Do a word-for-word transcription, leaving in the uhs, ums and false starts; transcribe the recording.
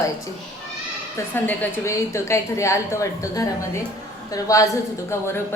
लावायची. तर संध्याकाळच्या वेळी इथं काहीतरी आलतं वाटतं घरामध्ये, तर वाजत होतं का वर.